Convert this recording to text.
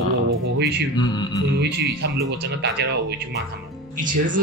我会去，我会去。他们如果真的打架的话，我会去骂他们。以前是。